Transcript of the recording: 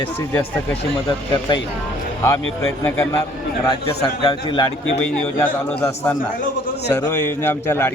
जास्तीत जास्त कशी मदत करता येईल हा मी प्रयत्न करणार. राज्य सरकारची लाडकी बहीण योजना चालूच असताना सर्व योजना आमच्या लाडकी.